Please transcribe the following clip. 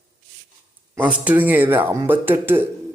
Mustering ചെയ്ത 58.